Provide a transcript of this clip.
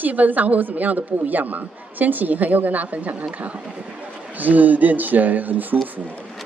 气氛上会有什么样的不一样吗？先请恒佑跟大家分享看看好了。就是练起来很舒服。